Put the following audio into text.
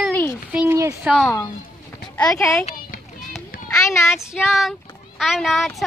Sing your song. Okay. I'm not strong. I'm not.